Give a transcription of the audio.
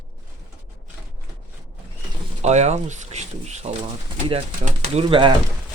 Ayağım sıkıştı bu salak. Bir dakika. Dur be.